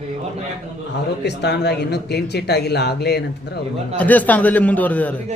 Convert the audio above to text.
ಆರೋಪಿ ಸ್ಥಾನದಾಗ ಇನ್ನೂ ಕ್ಲೀನ್ ಚಿಟ್ ಆಗಿಲ್ಲ. ಆಗಲೇ ಏನಂತಂದ್ರೆ ಅವ್ರು ಅದೇ ಸ್ಥಾನದಲ್ಲಿ ಮುಂದುವರೆದಿದ್ದಾರೆ.